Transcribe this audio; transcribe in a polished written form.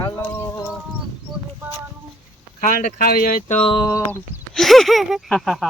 હાલો, ખાંડ ખાવી હોય તો.